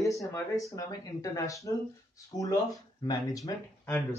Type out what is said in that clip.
ISMR है, इसका नाम है International School of Management and।